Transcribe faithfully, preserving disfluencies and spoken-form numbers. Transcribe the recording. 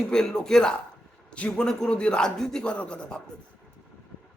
লোকেরা জীবনে কোনোদিন রাজনীতি করার কথা ভাববে না।